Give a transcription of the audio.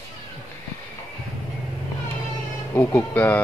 U cục.